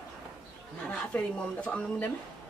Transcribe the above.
Xanaa affaire yi moom dafa am nu mu demee.